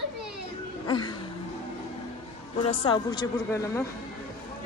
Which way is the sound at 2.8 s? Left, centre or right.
Centre.